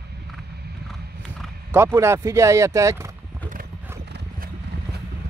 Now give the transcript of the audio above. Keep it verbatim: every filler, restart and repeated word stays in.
Kapunál figyeljetek!